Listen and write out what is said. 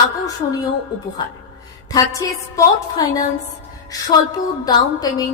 আকর্ষণীয় উপহার। থাকছে স্পট ফাইন্যান্স, স্বল্প ডাউন পেমেন্ট।